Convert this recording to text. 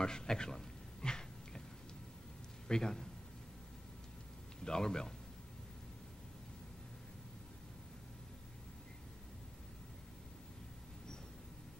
Excellent. Okay. Obrigado. Dollar bill.